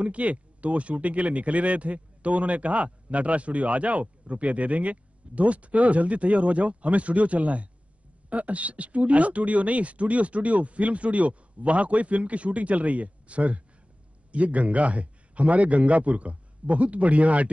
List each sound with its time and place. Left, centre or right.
0.0 s speech: right